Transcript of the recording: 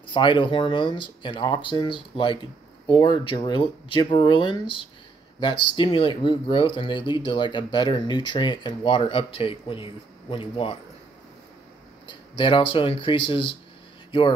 phytohormones and auxins like or gibberellins that stimulate root growth, and they lead to like a better nutrient and water uptake when you water. That also increases your